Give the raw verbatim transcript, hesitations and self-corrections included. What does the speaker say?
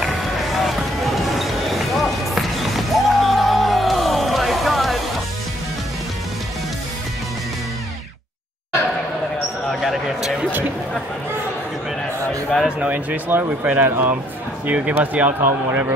Oh my God. For letting us uh, gather here today. We pray, we pray that uh, you guide us, no injuries, Lord. We pray that um, you give us the outcome, whatever.